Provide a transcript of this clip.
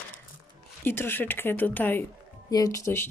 I troszeczkę tutaj, nie wiem, czy coś.